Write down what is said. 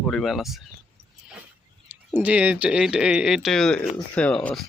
পরিমাণ আছে। জি, এইটা সেম অবস্থা।